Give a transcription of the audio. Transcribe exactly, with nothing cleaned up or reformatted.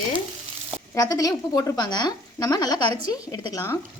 ரத்தத்துலேயே உப்பு போட்டிருப்பாங்க. நம்ம நல்லா கரைச்சி எடுத்துக்கலாம்.